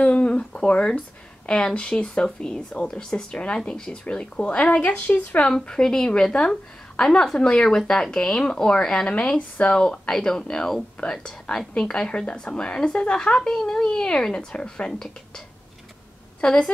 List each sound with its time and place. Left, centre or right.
0.0 s a sound: left
0.4 s speech: centre
5.7 s a woman's voice: centre
16.3 s a woman's voice: centre